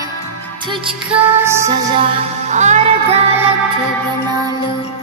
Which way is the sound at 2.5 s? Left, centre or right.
Centre.